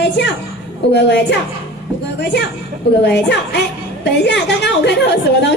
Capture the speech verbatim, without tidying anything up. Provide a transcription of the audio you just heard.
翘，乌龟龟翘，乌龟龟翘，乌龟龟翘。哎，等一下，刚刚我看到了什么东西？